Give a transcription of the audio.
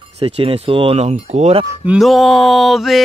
Se ce ne sono ancora 9!